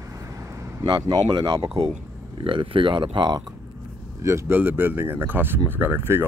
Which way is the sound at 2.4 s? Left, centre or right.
Right.